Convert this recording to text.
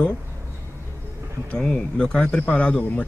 Então, meu carro é preparado.